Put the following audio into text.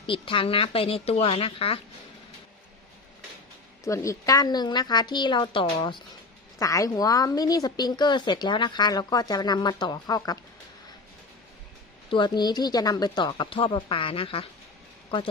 ปิดทางน้ำไปในตัวนะคะ ส่วนอีกด้านหนึ่งนะคะที่เราต่อ สายหัวมินิสปริงเกอร์เสร็จแล้วนะคะเราก็จะนำมาต่อเข้ากับ ตัวนี้ที่จะนำไปต่อกับท่อประปานะคะ ก็จะ